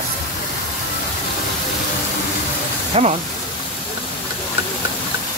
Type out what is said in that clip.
Come on.